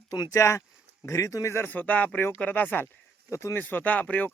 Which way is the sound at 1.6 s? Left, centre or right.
Left.